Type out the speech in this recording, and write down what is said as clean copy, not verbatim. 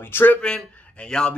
Be tripping and y'all be